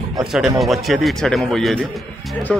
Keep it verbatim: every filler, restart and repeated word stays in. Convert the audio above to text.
అటు సైడ్ ఏమో వచ్చేది, ఇటు సైడ్ ఏమో పోయేది. సో.